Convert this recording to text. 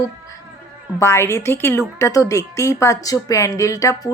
বাইরে থেকে লুকটা তো দেখতেই পাচ্ছ, প্যান্ডেলটা।